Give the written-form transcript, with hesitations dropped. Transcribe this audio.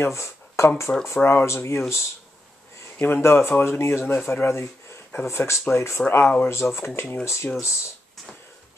Of comfort for hours of use. Even though if I was going to use a knife, I'd rather have a fixed blade for hours of continuous use.